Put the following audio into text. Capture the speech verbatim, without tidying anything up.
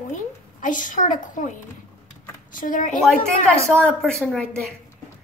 Coin? I just heard a coin. So they're in the Oh, I think I map. saw the person right there.